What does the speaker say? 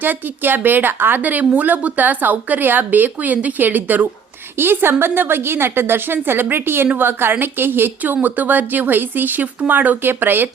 ರಾಜಾತಿಥ್ಯ ಬೇಡ, ಆದರೆ ಮೂಲಭೂತ ಸೌಕರ್ಯ ಬೇಕು ಎಂದು ಹೇಳಿದ್ದರು. ಈ ಸಂಬಂಧವಾಗಿ ನಟ ದರ್ಶನ್ ಸೆಲೆಬ್ರಿಟಿ ಎನ್ನುವ ಕಾರಣಕ್ಕೆ ಹೆಚ್ಚು ಮುತುವರ್ಜಿ ವಹಿಸಿ ಶಿಫ್ಟ್ ಮಾಡೋಕೆ ಪ್ರಯತ್ನ.